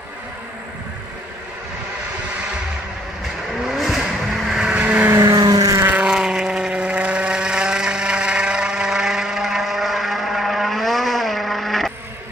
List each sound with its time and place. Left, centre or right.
3.6 s vehicle: centre
4.7 s vehicle: right
5.1 s vehicle: right
6.0 s vehicle: centre